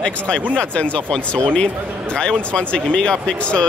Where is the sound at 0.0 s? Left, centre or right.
Left.